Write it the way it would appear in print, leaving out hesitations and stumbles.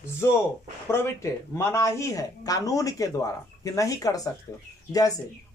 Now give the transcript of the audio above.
जो प्रोहिबिटेड, मनाही है कानून के द्वारा कि नहीं कर सकते हो, जैसे।